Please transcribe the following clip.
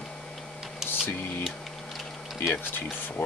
C ext4.